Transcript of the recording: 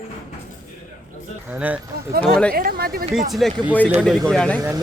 അങ്ങനെ നമ്മള് ബീച്ചിലേക്ക് പോയിക്കൊണ്ടിരിക്കുകയാണ്.